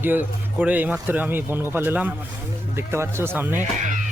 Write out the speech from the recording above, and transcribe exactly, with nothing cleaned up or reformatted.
Video করে এইমাত্র আমি বনগোপাল এলাম, দেখতে পাচ্ছ সামনে।